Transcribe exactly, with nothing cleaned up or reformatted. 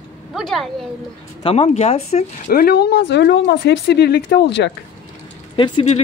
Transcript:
Bu da elma. Tamam gelsin. Öyle olmaz, öyle olmaz. Hepsi birlikte olacak. Hepsi birlikte.